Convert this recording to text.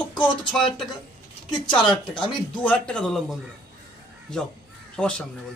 হতো 6,000 টাকা কি 4,000 টাকা, আমি 2,000 টাকা ধরলাম বন্ধুরা, যাও সবার সামনে বল।